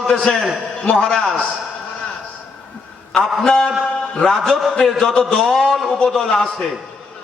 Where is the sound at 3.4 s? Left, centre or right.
Centre.